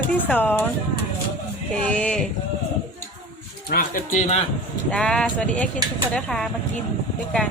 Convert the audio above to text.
ที่สอง โอเค มา FC มา จ้า สวัสดี FC ทุกคนนะคะ มากินด้วยกัน